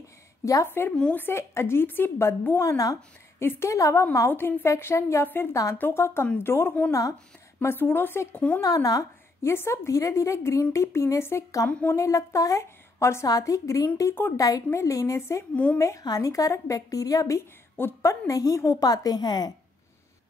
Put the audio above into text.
या फिर मुंह से अजीब सी बदबू आना, इसके अलावा माउथ इन्फेक्शन या फिर दांतों का कमजोर होना, मसूड़ों से खून आना, ये सब धीरे धीरे ग्रीन टी पीने से कम होने लगता है। और साथ ही ग्रीन टी को डाइट में लेने से मुंह में हानिकारक बैक्टीरिया भी उत्पन्न नहीं हो पाते हैं।